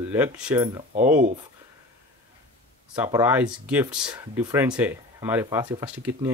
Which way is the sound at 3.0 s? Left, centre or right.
Centre.